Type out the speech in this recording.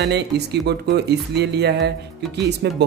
मैंने इस कीबोर्ड को इसलिए लिया है क्योंकि इसमें